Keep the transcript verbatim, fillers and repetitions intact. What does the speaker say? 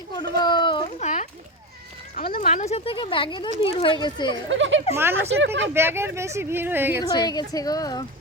করবো? হ্যাঁ, আমাদের মানুষের থেকে ব্যাগেরও ভিড় হয়ে গেছে। মানুষের থেকে ব্যাগের বেশি ভিড় হয়ে গেছে। ভিড় হয়ে গেছে গো।